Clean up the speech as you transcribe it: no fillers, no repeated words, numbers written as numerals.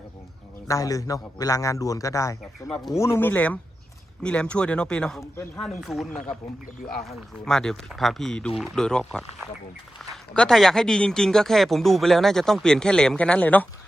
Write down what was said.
ครับผม ได้เลยเนาะ ครับผม เวลางานด่วนก็ได้ ครับสำหรับ โอ้หนูมีแหลม มีแหลมช่วยเดี๋ยวเนาะเป้เนาะ ผมเป็น 510 นะครับผม WR 510 มาเดี๋ยวพาพี่ดูโดยรอบก่อน ครับผม ก็ถ้าอยากให้ดีจริง ๆ ก็แค่ผมดูไปแล้วน่าจะต้องเปลี่ยนแค่แหลมแค่นั้นเลยเนาะ